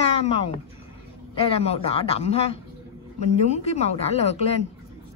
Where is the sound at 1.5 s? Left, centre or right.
Centre.